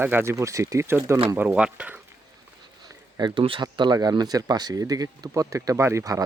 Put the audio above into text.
Gazipur city 14 নম্বর word, একদম সাততলা গার্মেন্টসের পাশে। এদিকে কিন্তু প্রত্যেকটা বাড়ি ভাড়া।